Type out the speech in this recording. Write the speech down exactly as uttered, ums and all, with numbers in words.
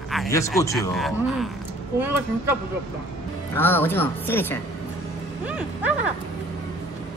이게 스코츠요. 음, 고기가 진짜 부드럽다. 아, 오징어 시그니처. 음, 맛있어.